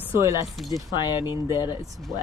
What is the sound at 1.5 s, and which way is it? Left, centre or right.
Speech, right.